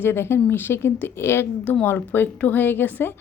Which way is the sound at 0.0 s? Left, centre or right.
Left.